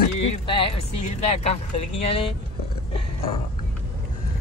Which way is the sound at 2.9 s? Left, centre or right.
Centre.